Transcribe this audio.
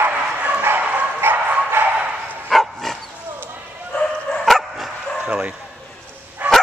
Kelly.